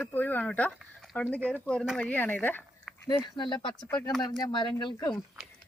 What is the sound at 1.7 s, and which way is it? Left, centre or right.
Speech, centre.